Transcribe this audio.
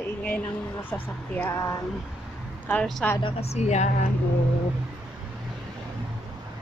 Ingay ng mga sasakyan. Kalsada kasi yan. Oh.